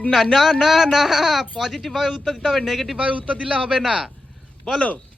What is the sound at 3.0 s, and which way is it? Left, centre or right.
Speech, right.